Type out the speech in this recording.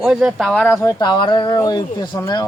ওই যে টাওয়ার আছে, ওই টাওয়ারের ওই পেছনে।